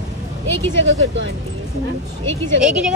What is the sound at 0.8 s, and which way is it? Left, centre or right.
Speech, right.